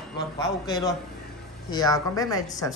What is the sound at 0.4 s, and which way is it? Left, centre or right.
Speech, centre.